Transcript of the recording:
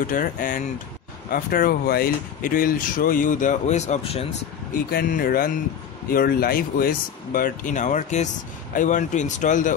And after a while it will show you the OS options. You can run your LiveOS, but in our case I want to install the